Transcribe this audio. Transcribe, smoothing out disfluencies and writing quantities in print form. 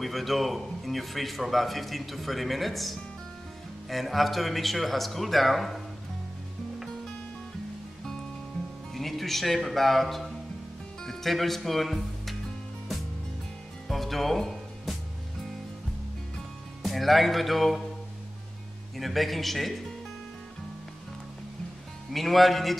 With the dough in your fridge for about 15 to 30 minutes. And after the mixture has cooled down, you need to shape about a tablespoon of dough and line the dough in a baking sheet. Meanwhile, you need